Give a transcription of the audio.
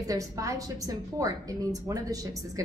If there's 5 ships in port, it means one of the ships is going